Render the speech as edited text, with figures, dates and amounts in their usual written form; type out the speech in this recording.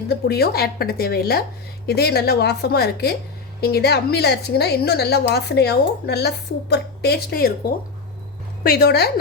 எந்த பொடியும் ஆட் பண்ண தேவையில்லை. இதே நல்லா வாசமாக இருக்குது. நீங்கள் இதை அம்மியில் அரைச்சிங்கன்னா இன்னும் நல்லா வாசனையாகவும் நல்லா சூப்பர் டேஸ்ட்லேயும் இருக்கும். இப்போ இதோட